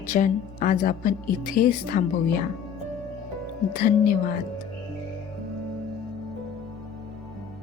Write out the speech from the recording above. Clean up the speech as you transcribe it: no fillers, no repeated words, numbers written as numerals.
वाचन आज आपण इथेच थांबवूया. धन्यवाद.